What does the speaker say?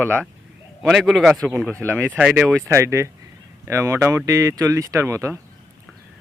কলা অনেকগুলো গাছ রোপণ করছিলাম, এই সাইডে ওই সাইডে মোটামুটি 40টার মতো।